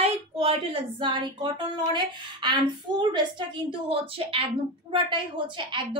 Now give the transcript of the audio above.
Quality luxury cotton লনের and ফুল ড্রেসটা কিন্তু হচ্ছে একদম পুরাটাই হচ্ছে একদম।